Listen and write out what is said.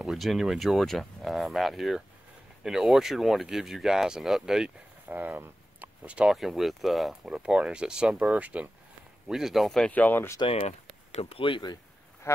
With Genuine Georgia. I'm out here in the orchard. Wanted to give you guys an update. I was talking with our partners at Sunburst, and we just don't think y'all understand completely how